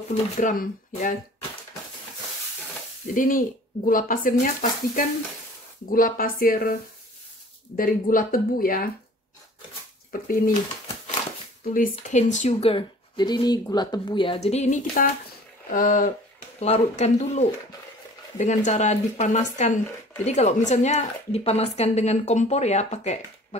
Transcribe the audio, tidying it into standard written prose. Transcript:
Gram ya. Jadi ini gula pasirnya pastikan gula pasir dari gula tebu ya. Seperti ini. Tulis cane sugar. Jadi ini gula tebu ya. Jadi ini kita larutkan dulu dengan cara dipanaskan. Jadi kalau misalnya dipanaskan dengan kompor ya, pakai.